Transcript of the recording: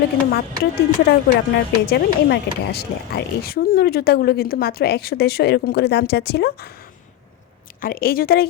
কিন্তু মাত্র 300 টাকা করে আপনারা পেয়ে যাবেন এই মার্কেটে আসলে। আর এই সুন্দর জুতাগুলো কিন্তু মাত্র 100-150 এরকম করে দাম চাচ্ছিল। আর এই জুতাটা।